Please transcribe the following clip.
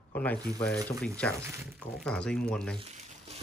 Con này thì về trong tình trạng có cả dây nguồn này.